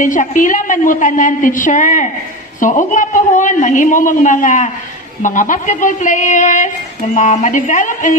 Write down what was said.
Siya pila man mo tanan, teacher. So ugma pohon mahimo mong mga basketball players, ma-develop ang